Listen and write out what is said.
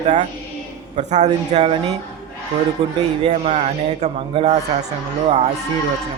ప్రసాదించాలని కోరుకుంటూ ఇవే మా అనేక మంగళాశాసనములు, ఆశీర్వచనం.